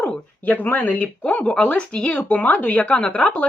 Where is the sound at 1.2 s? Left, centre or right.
Left.